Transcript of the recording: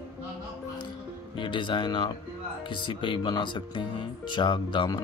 ये डिज़ाइन आप किसी पे ही बना सकते हैं, चाक दामन।